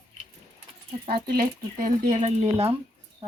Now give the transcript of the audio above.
পাতিলে একটু তেল দিয়ে নিলাম।